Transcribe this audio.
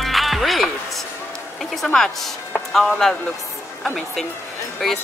Great! Thank you so much. Oh, that looks amazing. We're just